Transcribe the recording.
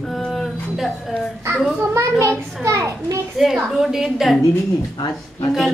Do did done. Hindi नहीं है आज।